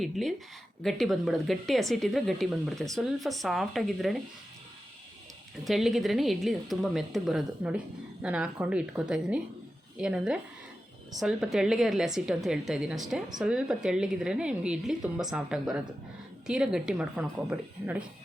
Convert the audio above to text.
ಇಡ್ಲಿ ಗಟ್ಟಿ ಬಂದ್ಬಿಡೋದು. ಗಟ್ಟಿ ಹಸಿಟ್ಟಿದ್ರೆ ಗಟ್ಟಿ ಬಂದ್ಬಿಡ್ತದೆ. ಸ್ವಲ್ಪ ಸಾಫ್ಟಾಗಿದ್ರೇ, ತೆಳ್ಳಗಿದ್ರೇ ಇಡ್ಲಿ ತುಂಬ ಮೆತ್ತಗೆ ಬರೋದು. ನೋಡಿ, ನಾನು ಹಾಕ್ಕೊಂಡು ಇಟ್ಕೋತಾ ಇದ್ದೀನಿ. ಏನಂದರೆ ಸ್ವಲ್ಪ ತೆಳ್ಳಗೆ ಇರಲಿ ಹಸಿಟ್ಟು ಅಂತ ಹೇಳ್ತಾ ಇದ್ದೀನಿ ಅಷ್ಟೇ. ಸ್ವಲ್ಪ ತೆಳ್ಳಗಿದ್ರೇ ನಿಮಗೆ ಇಡ್ಲಿ ತುಂಬ ಸಾಫ್ಟಾಗಿ ಬರೋದು. ತೀರ ಗಟ್ಟಿ ಮಾಡ್ಕೊಳಕ್ಕೆ ಹೋಗ್ಬೇಡಿ ನೋಡಿ.